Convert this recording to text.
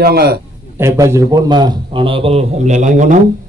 Yange advisory board me Honorable MLA lan ngohnang.